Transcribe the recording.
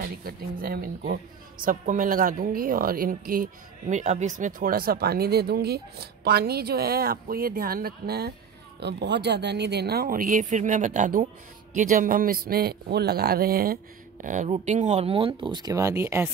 सारी कटिंग्स हैं, इनको सबको मैं लगा दूंगी और इनकी अब इसमें थोड़ा सा पानी दे दूंगी। पानी जो है आपको ये ध्यान रखना है, बहुत ज़्यादा नहीं देना। और ये फिर मैं बता दूं कि जब हम इसमें वो लगा रहे हैं रूटिंग हार्मोन, तो उसके बाद ये ऐसे।